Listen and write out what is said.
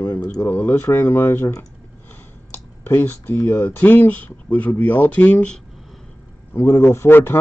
Let's go to the list randomizer. Paste the teams, which would be all teams. I'm going to go 4 times.